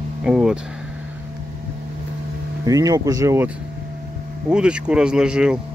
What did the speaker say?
Вот. Венек уже вот удочку разложил.